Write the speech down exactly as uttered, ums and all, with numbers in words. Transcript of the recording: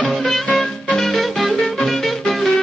(no speech)